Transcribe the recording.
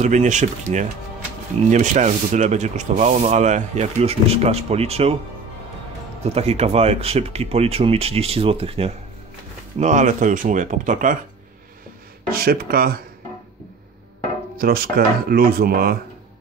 Zrobienie szybki, nie? Nie myślałem, że to tyle będzie kosztowało, no ale jak już mi szklarz policzył, to taki kawałek szybki policzył mi 30 zł, nie? No ale to już mówię, po ptokach. Szybka troszkę luzu ma.